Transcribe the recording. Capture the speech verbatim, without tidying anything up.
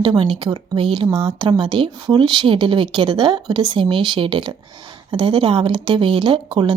മണിക്കൂർ വെയിൽ മാത്രം മതി. ഫുൾ ഷെയ്ഡിൽ വെക്കരുത്, ഒരു സെമി ഷെയ്ഡിൽ, അതായത് രാവിലത്തെ വെയിൽ കൊള്ളുന്ന.